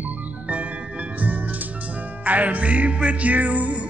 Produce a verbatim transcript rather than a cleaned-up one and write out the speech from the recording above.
I'll be with you.